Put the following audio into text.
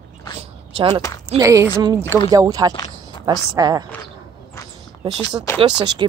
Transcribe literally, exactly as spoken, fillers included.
Bocsánat, megnézem mindig a videót, hát persze. És viszont összesképp.